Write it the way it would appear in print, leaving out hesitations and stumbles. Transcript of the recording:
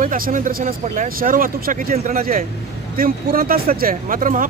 अशा निदर्शनास पडलं आहे. शहर वाहतूक शाखेची यंत्रणा जी आहे ते पूर्णतः सज्ज आहे, मात्र.